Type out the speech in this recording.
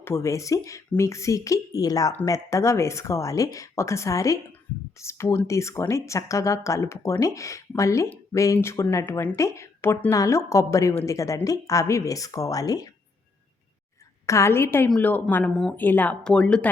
ఉప్పు వేసి మిక్సీకి ఇలా మెత్తగా వేసుకోవాలి. ఒకసారి స్పూన్ తీసుకొని చక్కగా కలుపుకొని మళ్ళీ వేయించుకున్నటువంటి పుట్నాలు, కొబ్బరి ఉంది కదండి, అవి వేసుకోవాలి. ఖాళీ టైంలో మనము ఇలా పొళ్ళు.